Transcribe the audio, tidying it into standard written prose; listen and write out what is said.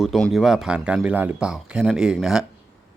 ตรงที่ว่าผ่านการเวลาหรือเปล่าแค่นั้นเองนะฮะ